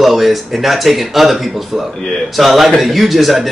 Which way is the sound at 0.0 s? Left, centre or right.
Centre.